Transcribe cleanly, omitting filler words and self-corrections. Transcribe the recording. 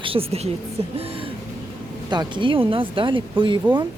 Що здається. Так, і у нас далі пиво.